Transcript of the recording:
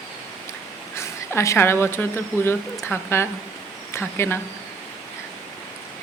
আর সারা বছর তো পুজো থাকে না।